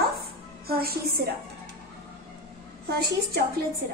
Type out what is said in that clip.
Of Hershey's syrup, Hershey's chocolate syrup.